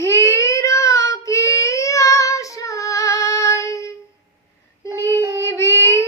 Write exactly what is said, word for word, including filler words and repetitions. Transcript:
কি আশায়। নিবিড়।